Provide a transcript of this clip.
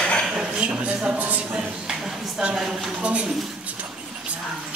První, nezapomeňte nachystané ruku komín.